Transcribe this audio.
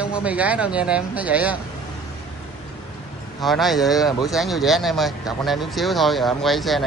Không có mê gái đâu nha anh em, nó vậy á. Thôi nói vậy buổi sáng vui vẻ anh em ơi, chọc anh em chút xíu thôi rồi em quay xe này.